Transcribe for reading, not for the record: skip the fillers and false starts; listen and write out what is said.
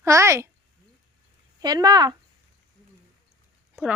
เฮ้ย เห็นบ่